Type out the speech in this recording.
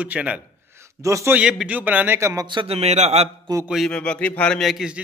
Channel. दोस्तों, ये video बनाने का मकसद मेरा आपको कोई मैं बकरी फार्म या किसी।